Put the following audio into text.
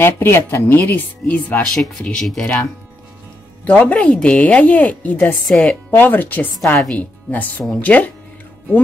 Neprijatan miris iz vašeg frižidera. Dobra ideja je i da se povrće stavi na sunđer.